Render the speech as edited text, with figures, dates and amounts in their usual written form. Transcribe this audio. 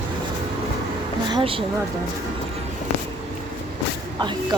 Hər şey var da. Ayaqqabı.